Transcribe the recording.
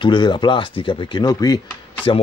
Della plastica, perché noi qui stiamo